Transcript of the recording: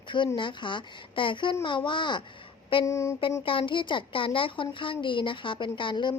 ขึ้นนะคะ แต่ขึ้นมาว่าเป็นการที่จัดการได้ค่อนข้างดีนะคะ เป็นการเริ่ม